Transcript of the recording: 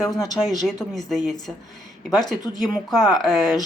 Означає жито, мені здається. І бачите, тут є мука.